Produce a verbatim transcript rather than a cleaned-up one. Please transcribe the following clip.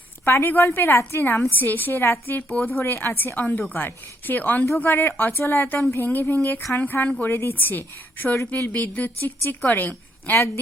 পাড়ি গল্পে রাত্রি নামছে, সে রাত্রির পো ধরে আছে অন্ধকার। সে অন্ধকারের অচলায়তন ভেঙে ভেঙে খান খান করে দিচ্ছে। সর্পিল বিদ্যুৎ চিকচিক করে। এক।